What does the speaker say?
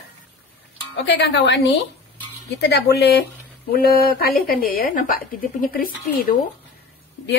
Okey kawan-kawan, ni kita dah boleh mula kalihkan dia ya. Nampak dia punya crispy tu. Dia